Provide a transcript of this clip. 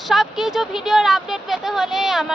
সব কিছু ভিডিওর আপডেট পেতে হলে আমার।